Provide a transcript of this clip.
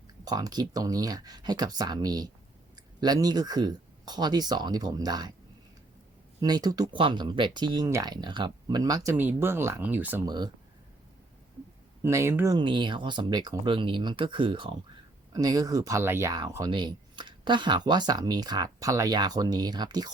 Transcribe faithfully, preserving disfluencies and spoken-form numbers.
ความคิดตรงนี้ให้กับสามี และนี่ก็คือข้อที่สองที่ผมได้ ในทุกๆความสำเร็จที่ยิ่งใหญ่นะครับ มันมักจะมีเบื้องหลังอยู่เสมอ ในเรื่องนี้ครับความสำเร็จของเรื่องนี้มันก็คือของ นี่ก็คือภรรยาของเขาเอง ถ้าหากว่าสามีขาดภรรยาคนนี้นะครับที่